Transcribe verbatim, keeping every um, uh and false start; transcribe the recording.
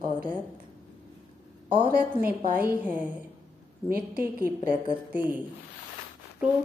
औरत औरत ने पाई है मिट्टी की प्रकृति। टूट।